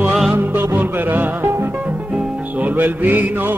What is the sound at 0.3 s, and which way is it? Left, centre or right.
Music, right.